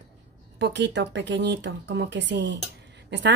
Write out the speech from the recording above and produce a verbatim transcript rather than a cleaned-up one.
Poquito, pequeñito, como que si me estaba